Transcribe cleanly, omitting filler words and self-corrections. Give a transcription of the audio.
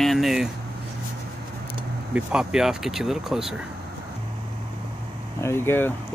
Brand new. Let me pop you off, get you a little closer. There you go.